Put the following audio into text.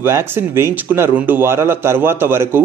Vaccine వేయించుకున్న 2 వారాల తర్వాత వరకు.